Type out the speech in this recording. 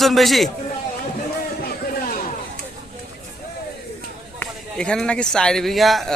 বেশি। এখানে নাকি 4 বিঘা।